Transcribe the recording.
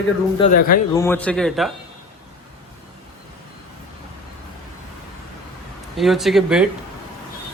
রুমটা দেখাই। রুম হচ্ছে কি এটা, এই হচ্ছে কি বেড।